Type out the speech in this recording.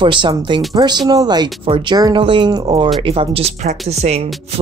For something personal, like for journaling, or if I'm just practicing.